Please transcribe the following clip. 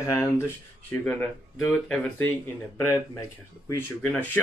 And she's gonna do it everything in a bread maker, which you're gonna show.